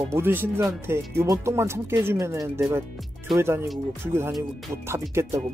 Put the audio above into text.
모든 신들한테 이번 똥만 참게 해주면은 내가 교회 다니고 불교 다니고 뭐 다 믿겠다고.